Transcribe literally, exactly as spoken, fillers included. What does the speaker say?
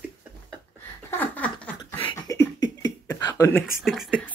Oh, next, next, next.